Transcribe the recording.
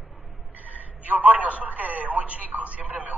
Y bueno, surge desde muy chico, siempre me